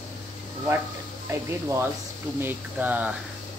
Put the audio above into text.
What I did was to make the